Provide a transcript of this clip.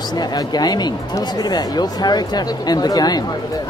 Now, our gaming. Tell us a bit about your character and the game.